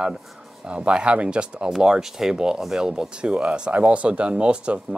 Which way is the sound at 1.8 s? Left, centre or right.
Centre.